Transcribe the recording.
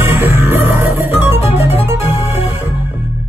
(no speech)